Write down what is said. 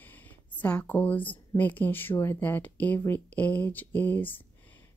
Circles, making sure that every edge is